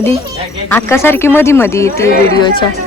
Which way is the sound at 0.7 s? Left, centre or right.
Centre.